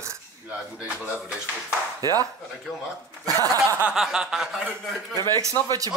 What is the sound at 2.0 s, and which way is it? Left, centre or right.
Speech, right.